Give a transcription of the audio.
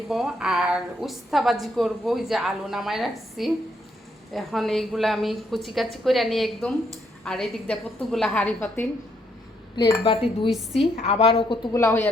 আর উস্তাবাজি করবো। ওই যে আলু নামায় রাখছি, এখন এইগুলো আমি কুচি কাচি করে নিয়ে একদম। আর এদিক দিয়ে কতগুলা হাঁড়ি পাতিল প্লেট বাটি ধুইছি, আবারও কতগুলা হয়ে।